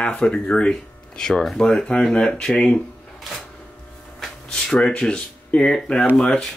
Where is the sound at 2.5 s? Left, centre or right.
Left.